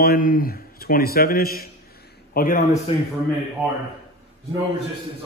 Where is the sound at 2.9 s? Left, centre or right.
Left.